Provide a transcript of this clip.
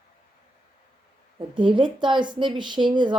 Devlet dairesinde bir şeyiniz.